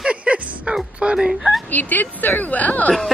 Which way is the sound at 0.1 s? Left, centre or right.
Right.